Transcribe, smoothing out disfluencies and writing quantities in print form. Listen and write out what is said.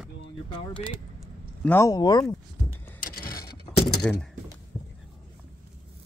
Still on your power bait? No, worm. Then.